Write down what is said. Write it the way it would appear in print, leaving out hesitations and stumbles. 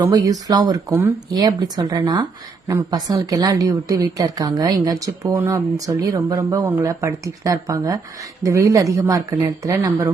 ரொம்ப யூஸ்ஃபுல்லாகவும் இருக்கும். ஏன் அப்படி சொல்கிறேன்னா, நம்ம பசங்களுக்கு எல்லாம் லீவ் விட்டு வீட்டில் இருக்காங்க, எங்கேயாச்சும் போகணும் அப்படின்னு சொல்லி ரொம்ப ரொம்ப உங்களை படுத்திட்டு தான் இருப்பாங்க. இந்த வெயில் அதிகமாக இருக்க நேரத்தில் நம்ம.